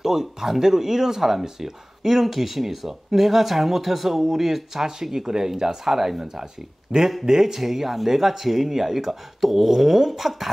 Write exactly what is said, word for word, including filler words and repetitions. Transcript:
또 반대로 이런 사람이 있어요. 이런 귀신이 있어. 내가 잘못해서 우리 자식이 그래, 이제 살아있는 자식. 내, 내 죄야. 내가 죄인이야. 그러니까 또 온팍 다.